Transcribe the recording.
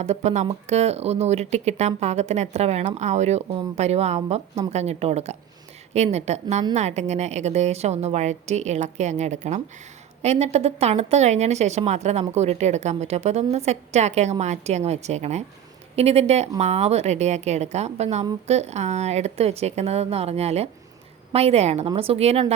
അതിപ്പോൾ നമുക്ക് ഒന്ന് ഉരുട്ടി കിട്ടാൻ പാകത്തിന് എത്ര വേണം ആ ഒരു പരുവാകുമ്പം നമുക്കങ്ങ് ഇട്ട് കൊടുക്കാം. എന്നിട്ട് നന്നായിട്ടിങ്ങനെ ഏകദേശം ഒന്ന് വഴറ്റി ഇളക്കി അങ്ങ് എടുക്കണം. എന്നിട്ടത് തണുത്ത് കഴിഞ്ഞതിന് ശേഷം മാത്രമേ നമുക്ക് ഉരുട്ടിയെടുക്കാൻ പറ്റൂ. അപ്പോൾ ഇതൊന്ന് സെറ്റാക്കി അങ്ങ് മാറ്റി അങ്ങ് വെച്ചേക്കണേ. ഇനി ഇതിന്റെ മാവ് റെഡിയാക്കി എടുക്കാം. അപ്പം നമുക്ക് എടുത്ത് വെച്ചേക്കുന്നതെന്ന് പറഞ്ഞാൽ മൈദയാണ്. നമ്മൾ സുഖിയൻ.